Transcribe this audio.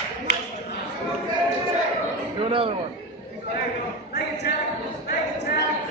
Do another one. Leg attack! Leg attack!